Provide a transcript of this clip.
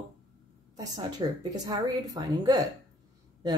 That's not true, because how are you defining good?